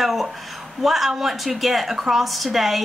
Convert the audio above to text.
So what I want to get across today